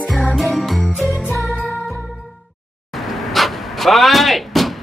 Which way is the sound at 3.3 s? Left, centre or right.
Centre.